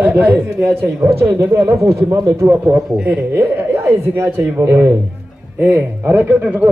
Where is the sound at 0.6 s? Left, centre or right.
Right.